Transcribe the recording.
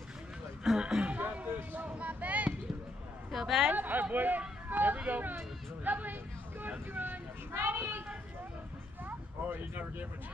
Go, Ben. All right, boy. Here we go. Oh, you never gave him a chance.